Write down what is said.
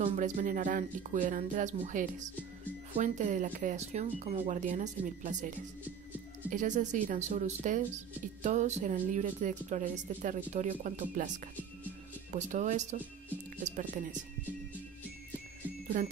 Hombres venerarán y cuidarán de las mujeres, fuente de la creación, como guardianas de mil placeres. Ellas decidirán sobre ustedes y todos serán libres de explorar este territorio cuanto plazcan, pues todo esto les pertenece. Durante